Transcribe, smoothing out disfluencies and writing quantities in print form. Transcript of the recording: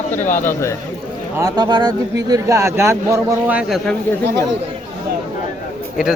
বাদ আছে। আতা পাড়া দি পিকের গাছ বড় বড় হয়ে গেছে, আমি গেছিলাম। এটা।